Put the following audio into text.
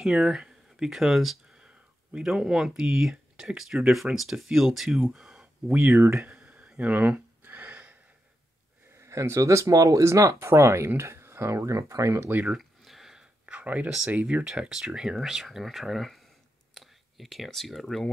Here, because we don't want the texture difference to feel too weird, you know. And so this model is not primed. We're going to prime it later. Try to save your texture here. So we're going to try to, you can't see that real well.